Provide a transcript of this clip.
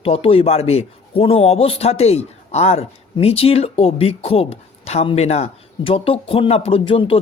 ততই বাড়বে। কোনো অবস্থাতেই আর মিছিল ও বিক্ষোভ থামবে না যতক্ষণ না পর্যন্ত।